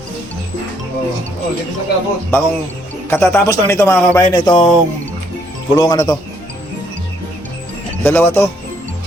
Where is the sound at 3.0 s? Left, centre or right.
Centre.